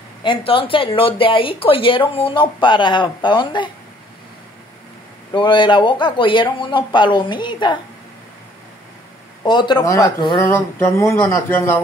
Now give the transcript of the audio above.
Entonces, los de ahí cogieron unos ¿para dónde? Los de La Boca cogieron unos palomitas. Otros No, todo el mundo nació en La